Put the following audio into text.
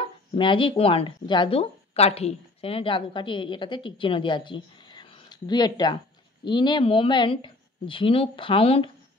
Magic wand, জাদু কাঠি। সেখানে জাদু কাঠি, এটাতে টিক চিহ্ন দিয়ে আছি। দুইয়েরটা, In a moment Jhinuk found.